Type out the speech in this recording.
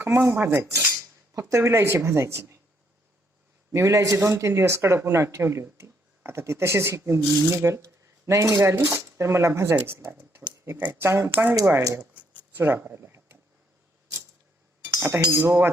खमंग भाजायचं, फक्त विलायची भाजायची नाही. मी विलायची 2-3 दिवस कडक उन्हात ठेवली होती. आता ती तशीच निघल, नाही निघाली तर मला भाजावीच लागेल थोडी. हे काय चांगली वाळली हो, चुरा व्हायला हातात. आता हे गोवा.